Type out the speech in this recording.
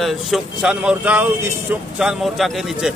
संयुक्त किसान मोर्चा और इस संयुक्त किसान मोर्चा के नीचे।